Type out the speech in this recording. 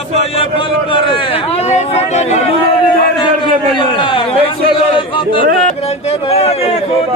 ये फल पर है।